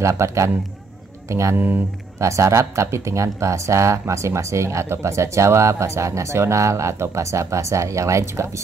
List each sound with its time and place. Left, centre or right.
0.0 s speech: right